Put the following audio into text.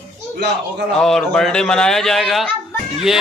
और बर्थडे मनाया जाएगा। ये।